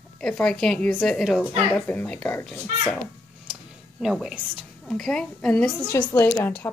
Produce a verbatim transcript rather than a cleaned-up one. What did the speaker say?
If I can't use it, it'll end up in my garden, so no waste. Okay, and this is just laid on top.